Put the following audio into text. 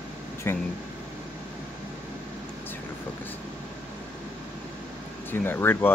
Between, let's see if it'll focus. Between that red wire.